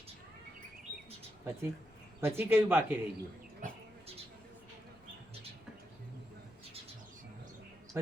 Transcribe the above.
પછી કયું બાકી રહી ગયું?